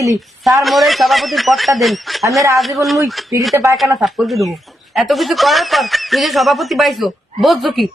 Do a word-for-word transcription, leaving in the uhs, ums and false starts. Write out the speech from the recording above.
Sir, মোর এই সভাপতির পদটা দেন, আমি আর আজীবন মুই ফ্রিতে পায়খানা সাফ করে দেবো। এত কিছু করার পর তুই যে সভাপতি পাইছো, বুঝছো কি?